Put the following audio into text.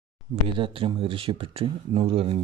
வேதாத்ரி மகரிஷி பற்றி 100 அறிஞர்.